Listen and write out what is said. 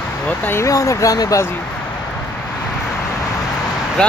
او تاں ایویں ہوندے ڈرامے بازی۔